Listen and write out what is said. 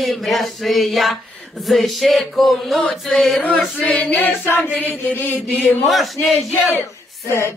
Vrea shi ea. Dzãsi cum nu ts-i rushini, sh-am diri, diri di moș Negel, s-